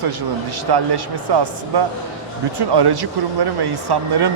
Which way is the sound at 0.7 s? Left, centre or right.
Right.